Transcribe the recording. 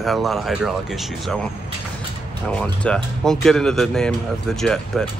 Had a lot of hydraulic issues. I won't get into the name of the jet, but